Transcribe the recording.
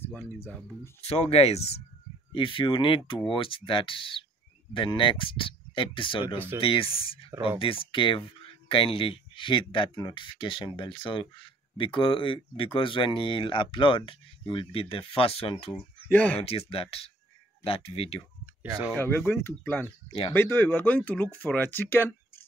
One is a bush. So guys, if you need to watch that the next episode of this cave, kindly hit that notification bell. So because when he'll upload, you will be the first one to notice that video. Yeah. So Yeah, we are going to plan. Yeah. By the way, we are going to look for a chicken.